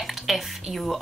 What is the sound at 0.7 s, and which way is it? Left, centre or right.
Speech, centre.